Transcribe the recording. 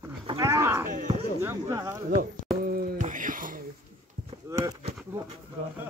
Hello.